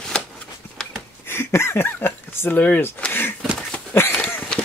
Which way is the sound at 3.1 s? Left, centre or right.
Left.